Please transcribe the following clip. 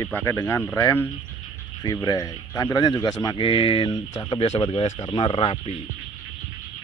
Dipakai dengan rem V-brake. Tampilannya juga semakin cakep ya sobat goes karena rapi.